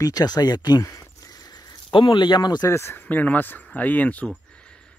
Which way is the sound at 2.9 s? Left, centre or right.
Left.